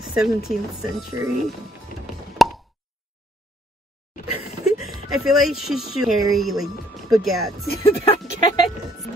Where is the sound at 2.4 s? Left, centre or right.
Centre.